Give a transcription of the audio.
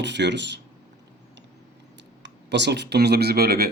Tutuyoruz. Basılı tuttuğumuzda bizi böyle bir